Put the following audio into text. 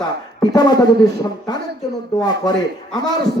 পিতামাতা যদি সন্তানের জন্য দোয়া করে, আমার।